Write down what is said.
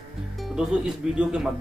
तो दोस्तों इस वीडियो के माध्यम